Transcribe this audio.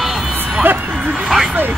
Did you just say